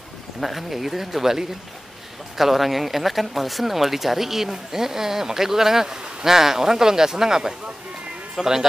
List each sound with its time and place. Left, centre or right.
0.4 s speech: centre